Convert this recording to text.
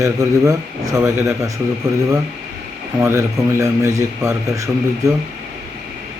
Share করে দিবা, সবাইকে দেখার সুযোগ করে দিবা আমাদের কুমিল্লা ম্যাজিক পার্কের সৌন্দর্য।